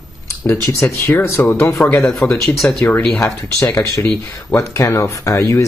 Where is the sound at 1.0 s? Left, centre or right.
Left.